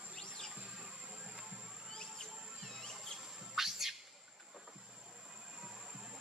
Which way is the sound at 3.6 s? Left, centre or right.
Centre.